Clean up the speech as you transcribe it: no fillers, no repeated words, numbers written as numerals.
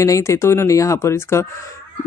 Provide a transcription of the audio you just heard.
नहीं थे, तो इन्होंने यहाँ पर इसका।